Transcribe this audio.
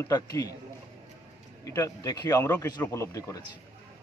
কি, এটা দেখে আমরাও কিছুটা উপলব্ধি করেছি।